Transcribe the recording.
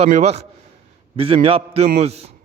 Bak. Bizim yaptığımız.